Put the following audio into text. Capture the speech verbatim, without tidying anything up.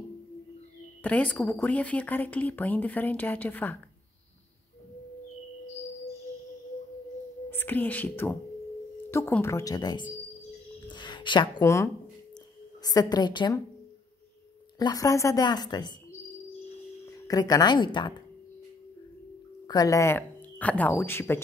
Trăiesc cu bucurie fiecare clipă, indiferent ceea ce fac. Scrie și tu. Tu cum procedezi? Și acum să trecem la fraza de astăzi. Cred că n-ai uitat că le adaugi și pe